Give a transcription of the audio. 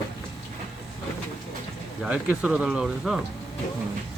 얇게 썰어달라고 그래서.